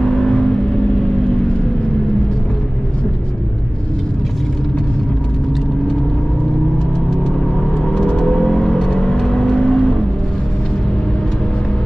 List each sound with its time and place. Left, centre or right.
0.0 s vehicle: centre
7.8 s vehicle: centre
9.1 s vehicle: centre